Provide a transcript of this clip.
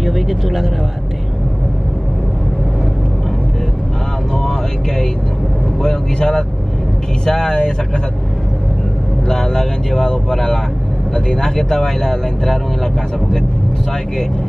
Yo vi que tú la grabaste. Antes, ah, no, es que ahí no. Bueno, quizá esa casa la hayan llevado para la tinaja que estaba ahí, la entraron en la casa, porque tú sabes que.